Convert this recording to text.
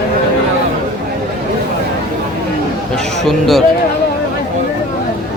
বেশ সুন্দর।